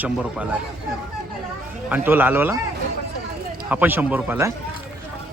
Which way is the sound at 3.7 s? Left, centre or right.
Centre.